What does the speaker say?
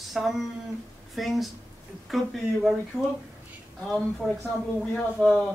Some things it could be very cool. For example, we have a